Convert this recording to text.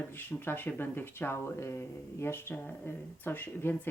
Najbliższym czasie będę chciał jeszcze coś więcej.